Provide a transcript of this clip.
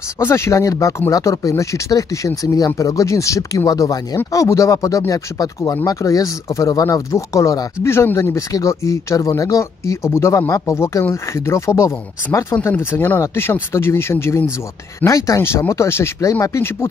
O zasilanie dba akumulator pojemności 4000 mAh z szybkim ładowaniem, a obudowa, podobnie jak w przypadku One Macro, jest oferowana w dwóch kolorach, zbliżonym do niebieskiego i czerwonego, i obudowa ma powłokę hydrofobową. Smartfon ten wyceniono na 1199 zł. Najtańsza Moto E6 Play ma 5,5